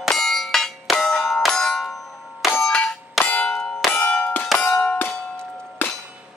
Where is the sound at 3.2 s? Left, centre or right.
Left.